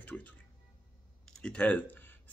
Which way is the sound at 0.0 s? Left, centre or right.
Centre.